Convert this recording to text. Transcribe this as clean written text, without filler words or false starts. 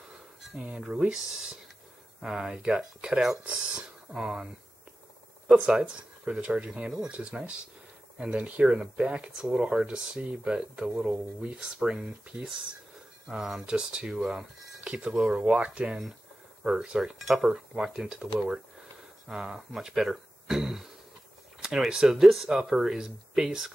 And release. You got cutouts on both sides for the charging handle, which is nice. And then here in the back, it's a little hard to see, but the little leaf spring piece, just to keep the lower locked in, or sorry, upper locked into the lower, much better. Anyway, so this upper is basically